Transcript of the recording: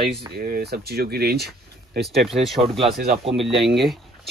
सब चीज़ों की रेंज इस टाइप से शॉर्ट ग्लासेस आपको मिल जाएंगे।